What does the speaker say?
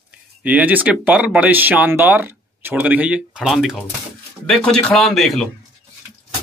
ये है जिसके पर बड़े शानदार, छोड़कर दिखाइए, खड़ान दिखाओ, देखो जी खड़ान देख लो।